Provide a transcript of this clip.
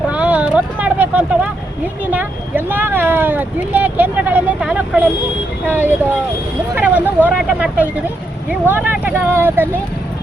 ರದ್ದು ಮಾಡಬೇಕು ಅಂತವ ಈ ದಿನ ಎಲ್ಲ ಜಿಲ್ಲೆ ಕೇಂದ್ರಗಳಲ್ಲಿ, ತಾಲೂಕುಗಳಲ್ಲಿ ಇದು ಮುಷ್ಕರವನ್ನು ಹೋರಾಟ ಮಾಡ್ತಾ ಇದ್ದೀವಿ. ಈ ಹೋರಾಟದಲ್ಲಿ.